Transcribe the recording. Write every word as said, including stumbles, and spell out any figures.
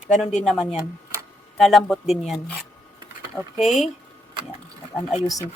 Ganon din naman yan. Lalambot din yan. Okay? Yan. At ayusin.